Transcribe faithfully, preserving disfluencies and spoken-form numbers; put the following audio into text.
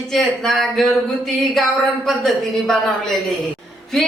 आहेत ना, घरगुती गावरान पद्धतीने बनवलेले.